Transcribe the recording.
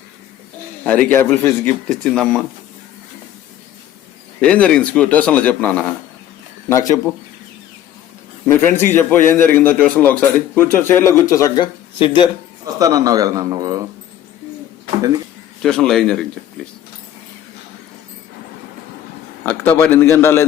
హరికి Apple Fizz gift ఇచ్చిందమ్మా. ఏం జరిగింది స్కూల్ ట్యూషన్లో చెప్పు నాన్న, నాకు చెప్పు. మీ ఫ్రెండ్స్కి చెప్పు ఏం జరిగిందో ట్యూషన్లో. ఒకసారి కూర్చో, చైర్లో కూర్చో చక్కగా. SIT there. వస్తానన్నావు కదా నన్ను నువ్వు, ఎందుకు ట్యూషన్లో ఏం జరిగింది చెప్పు ప్లీజ్. అక్కతో పాటు ఎందుకని రాలేదు?